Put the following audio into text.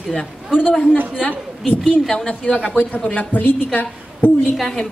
Ciudad. Córdoba es una ciudad distinta, una ciudad que apuesta por las políticas públicas en